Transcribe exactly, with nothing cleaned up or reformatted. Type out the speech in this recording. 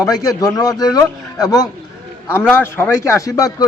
সবাইকে ধন্যবাদ রইল এবং আমরা সবাইকে আশীর্বাদ করি।